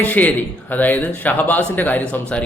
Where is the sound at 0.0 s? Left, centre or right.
Left.